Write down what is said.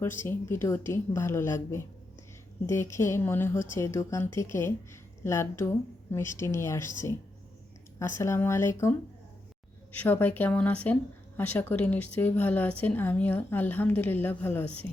করছি ভিডিওটি ভালো লাগবে। দেখে মনে হচ্ছে দোকান থেকে লাড্ডু মিষ্টি নিয়ে আসছি। আসসালামু আলাইকুম, সবাই কেমন আছেন? আশা করি নিশ্চয়ই ভালো আছেন। আমিও আলহামদুলিল্লাহ ভালো আছি।